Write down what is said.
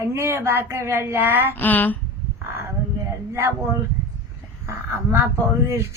கண்ணில் பார்க்கறல்ல. அவங்க எல்லாம் ஒரு அம்மா போலீஸ்.